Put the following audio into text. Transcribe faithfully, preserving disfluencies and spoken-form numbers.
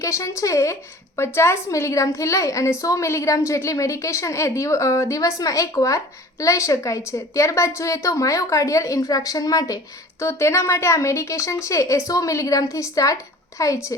છે એ પચાસ મિલીગ્રામથી લઈ અને સો મિલીગ્રામ જેટલી મેડિકેશન એ દિવસમાં એકવાર લઈ શકાય છે. ત્યારબાદ જોઈએ તો માયોકાર્ડિયલ ઇન્ફાર્ક્શન માટે, તો તેના માટે આ મેડિકેશન છે એ સો મિલીગ્રામથી સ્ટાર્ટ થાય છે.